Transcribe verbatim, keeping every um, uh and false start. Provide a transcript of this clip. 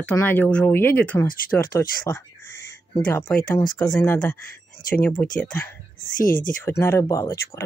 А то Надя уже уедет у нас четвёртого числа. Да, поэтому сказать, надо что-нибудь это, съездить хоть на рыбалочку.